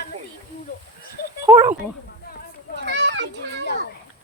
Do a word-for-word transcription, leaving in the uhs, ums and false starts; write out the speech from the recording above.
ဟိုတော့။